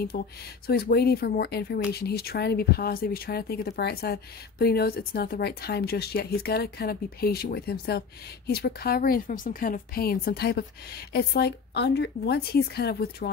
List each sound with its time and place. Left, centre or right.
0.1 s speech: left